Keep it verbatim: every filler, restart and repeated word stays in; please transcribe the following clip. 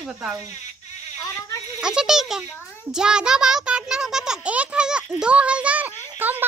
बताओ। अच्छा ठीक है, ज्यादा बाल काटना होगा तो एक हजार, दो हजार, कम।